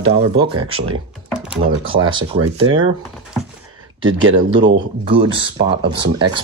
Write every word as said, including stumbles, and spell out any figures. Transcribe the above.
Dollar book, actually. Another classic right there. Did get a little good spot of some X.